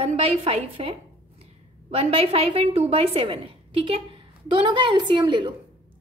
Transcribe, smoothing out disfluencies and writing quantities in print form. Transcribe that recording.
1/5 है, 1/5 एंड 2/7 है, ठीक है। दोनों का एलसीएम ले लो।